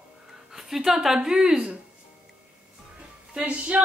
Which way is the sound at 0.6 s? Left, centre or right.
Centre.